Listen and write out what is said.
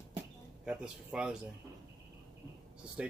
Got this for Father's Day. So stay.